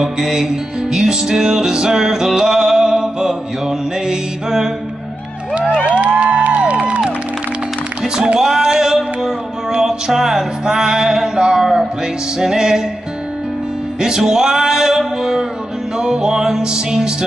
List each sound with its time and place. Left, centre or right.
0.0 s music: centre
5.9 s music: right
8.2 s music: centre
14.0 s music: centre